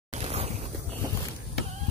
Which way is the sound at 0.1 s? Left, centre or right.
Right.